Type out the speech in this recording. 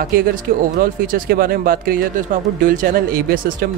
बाकी अगर इसके ओवरऑल फीचर्स के बारे में बात करी जाए तो इसमें आपको dual channel ABS system